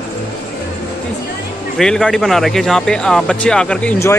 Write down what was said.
रेलगाड़ी बना रखी है जहाँ पे बच्चे आकर के इंजॉय।